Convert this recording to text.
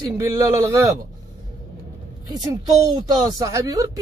بالله الغابة حيت مطوطه صاحبي.